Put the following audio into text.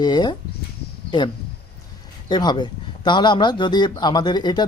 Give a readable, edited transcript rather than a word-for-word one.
AM এভাবে। তাহলে আমরা যদি আমাদের এটা